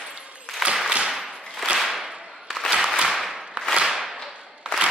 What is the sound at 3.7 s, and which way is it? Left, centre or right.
Whip, centre.